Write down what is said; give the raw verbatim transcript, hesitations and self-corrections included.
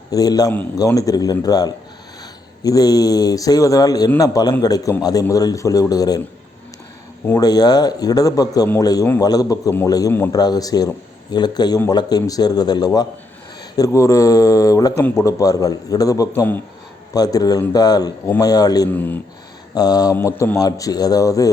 இதையெல்லாம் கவனித்தீர்கள் என்றால் இதை செய்வதனால் என்ன பலன் கிடைக்கும் அதை முதலில் சொல்லிவிடுகிறேன். உங்களுடைய இடது பக்க மூளையும் வலது பக்க மூளையும் ஒன்றாக சேரும். இலக்கையும் வழக்கையும் சேர்கிறதல்லவா? இதற்கு ஒரு விளக்கம் கொடுப்பார்கள். இடது பக்கம் பார்த்தீர்கள் என்றால் உமையாளின் மொத்தம் ஆட்சி, அதாவது.